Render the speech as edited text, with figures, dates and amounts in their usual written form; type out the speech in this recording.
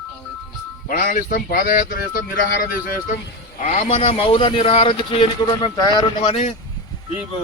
ప్రాణాలు ఇస్తాం, పాదయాత్ర చేస్తాం, నిరాహార దీక్ష చేస్తాం. ఆమన మౌన నిరాహార దీక్ష చేయడానికి కూడా మేము తయారున్నామని ఈ.